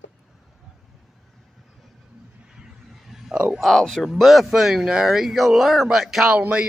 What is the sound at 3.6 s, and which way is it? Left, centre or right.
Speech, centre.